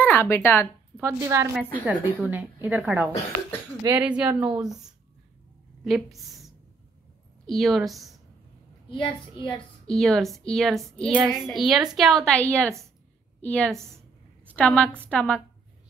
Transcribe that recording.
आ बेटा, बहुत दीवार मैसी कर दी तूने। इधर खड़ा हो। Where is your nose, lips, ears? Ears, ears. Ears, ears, ears, ears क्या होता है? Ears, ears, stomach, stomach.